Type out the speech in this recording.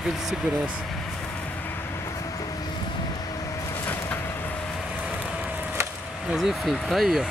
De segurança. Mas enfim, tá aí, ó.